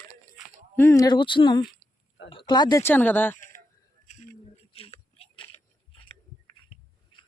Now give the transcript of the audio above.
ఇక్కడ కూర్చుందాం. క్లాత్ తెచ్చాను కదా.